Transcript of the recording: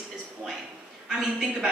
This point. I mean, think about